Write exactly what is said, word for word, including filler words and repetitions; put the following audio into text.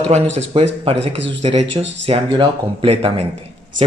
Cuatro años después, parece que sus derechos se han violado completamente.